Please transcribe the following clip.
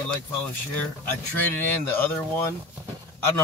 Like, follow, and share. I traded in the other one. I don't know.